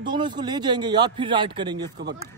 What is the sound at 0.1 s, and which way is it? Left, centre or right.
A man's voice, centre.